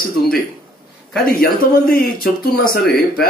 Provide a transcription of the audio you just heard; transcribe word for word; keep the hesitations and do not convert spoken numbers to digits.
ఉంది. కానీ ఎంతమంది చెప్తున్నా సరే.